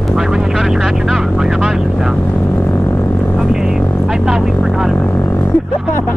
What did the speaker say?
Like when you try to scratch your nose, but your visor's down. Okay, I thought we forgot about it.